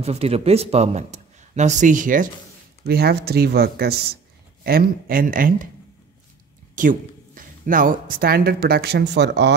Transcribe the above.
150 rupees per month. Now see here, we have three workers, M, N and Q. Now standard production for all.